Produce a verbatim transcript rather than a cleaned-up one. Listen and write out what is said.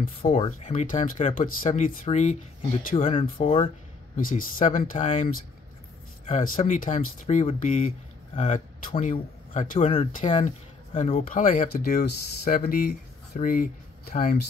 four. How many times could I put seventy-three into two hundred four? We see seven times, uh, seventy times three would be uh, twenty, uh, two hundred ten, and we'll probably have to do seventy-three times